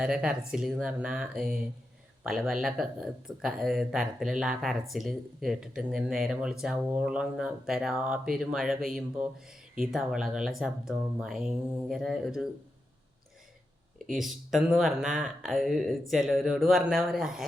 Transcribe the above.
കരച്ചിൽ എന്ന് പറഞ്ഞാൽ പല പല തരത്തിലുള്ള ആ കരച്ചിൽ കേട്ടിട്ട് ഇങ്ങനെ നേരം വെളിച്ചാവോളം പെരാ പെരും മഴ പെയ്യുമ്പോൾ ഈ തവളകളെ ശബ്ദവും ഭയങ്കര ഒരു ഇഷ്ടം എന്ന് പറഞ്ഞാൽ അത് ചിലരോട് പറഞ്ഞാൽ പറയും.